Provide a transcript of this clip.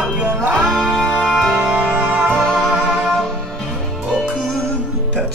がら僕たち。